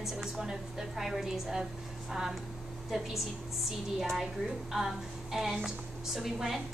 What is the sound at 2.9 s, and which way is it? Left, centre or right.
Speech, centre.